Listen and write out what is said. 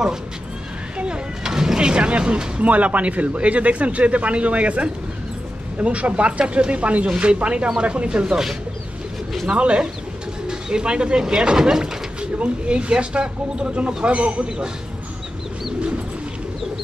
এই যে আমি এখন ময়লা পানি ফেলবো। এই যে দেখছেন ট্রেতে পানি জমে গেছে এবং সব বাচ্চার ট্রেতেই পানি জমছে। এই পানিটা আমার এখনই ফেলতে হবে, নাহলে এই পানিটা থেকে গ্যাস হবে এবং এই গ্যাসটা কবুতরের জন্য ভয়াবহ ক্ষতিকর।